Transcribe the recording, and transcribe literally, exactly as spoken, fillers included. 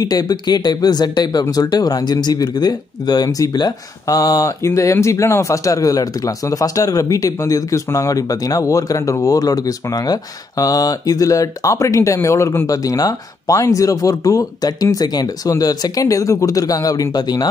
Type, K type, Z type அப்படின்னு சொல்லிட்டு ஒரு அஞ்சு எம்சிபி இருக்குது இந்த எம்சிபியில். இந்த எம்சிபியில் நம்ம ஃபஸ்ட்டாக இருக்கிறதுல எடுத்துக்கலாம். ஸோ இந்த ஃபஸ்ட்டாக இருக்கிற பி டைப் வந்து எதுக்கு யூஸ் பண்ணுவாங்க அப்படின்னு பார்த்தீங்கன்னா ஓவர் கரண்ட் ஒரு ஓவர்லோடுக்கு யூஸ் பண்ணுவாங்க. இதில் ஆப்ரேட்டிங் டைம் எவ்வளோ இருக்குன்னு பார்த்தீங்கன்னா point zero four to thirteen second. So இந்த செகண்ட் எதுக்கு கொடுத்துருக்காங்க அப்படின்னு பார்த்தீங்கன்னா.